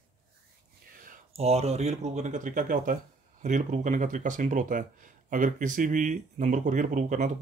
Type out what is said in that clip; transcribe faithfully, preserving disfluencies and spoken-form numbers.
और real prove करने का तरीका क्या होता है? रियल प्रूव करने का तरीका सिंपल होता है। अगर किसी भी नंबर को रियल प्रूव करना तो।